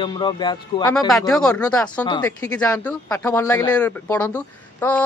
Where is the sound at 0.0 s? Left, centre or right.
Centre.